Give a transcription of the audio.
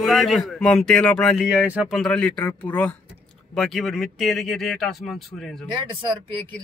हम तेल अपना लिया ऐसा 15 लीटर पूरा। बाकी भर में तेल के रेट आसमान छू रहे हैं। 150 रुपये किलो।